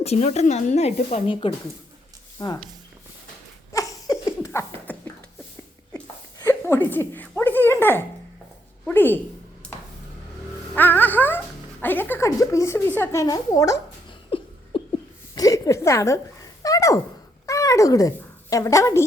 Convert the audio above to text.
ചിന്നോട്ടൻ നന്നായിട്ട് പണിയൊക്കെ എടുക്കും. ആ, മുടി ചെയ്യണ്ടേ? മുടി. ആഹാ, അതിനൊക്കെ കടിച്ച് പീസ് പീസാക്കാനാ പോടാ. ഇതാണ് ആടോ ആടോ കൂടെ എവിടെ വടി?